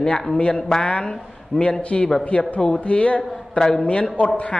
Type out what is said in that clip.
អ្នកមានបានមានជីវភាពធូរធារត្រូវមានឧទ្ធា។